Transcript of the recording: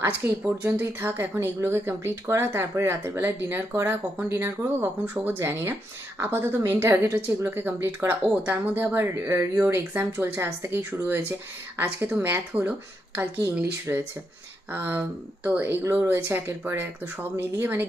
আজকে এই পর্যন্তই থাক, এখন এগুলোকে কমপ্লিট করা, তারপরে রাতের বেলা ডিনার করা, কখন ডিনার করবো কখন শোবো জানি না, আপাতত মেন টার্গেট হচ্ছে এগুলোকে কমপ্লিট করা। ও তার মধ্যে আবার রিওর এক্সাম চলছে, আজ থেকেই শুরু হয়েছে। আজকে তো ম্যাথ হলো, কালকে ইংলিশ রয়েছে, তো এগুলো রয়েছে একের পর এক। তো সব মিলিয়ে মানে।